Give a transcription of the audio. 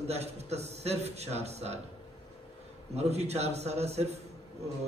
داشت کرتا صرف 4 سال۔ مروچی 4 سال ءَ صرف۔